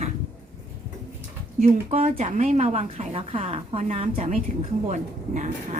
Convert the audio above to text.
ยุงก็จะไม่มาวางไข่แล้วค่ะ เพราะน้ำจะไม่ถึงข้างบนนะคะ